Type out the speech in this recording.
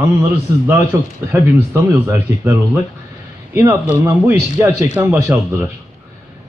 Hanımları siz daha çok hepimiz tanıyoruz erkekler olarak. İnatlarından bu işi gerçekten başardılar.